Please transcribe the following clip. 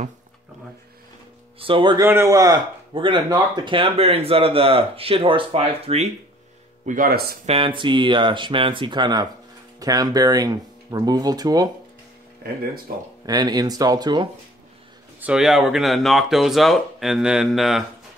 Not much. So we're gonna knock the cam bearings out of the Shithorse 5.3. We got a fancy schmancy kind of cam bearing removal tool. And install. And install tool. So yeah, we're gonna knock those out and then.